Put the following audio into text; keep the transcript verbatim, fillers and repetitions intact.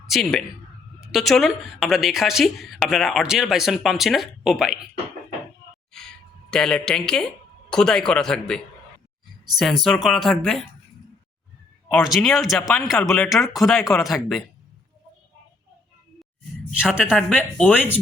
চিনবেন। তো চলুন, আমরা দেখে আসি আপনারা original bison pump চেনার উপায়। তেলের ট্যাঙ্কে খোদাই করা থাকবে, সেন্সর করা থাকবে, original Japan carburettor খোদাই করা থাকবে, সাথে থাকবে ওয়েজ।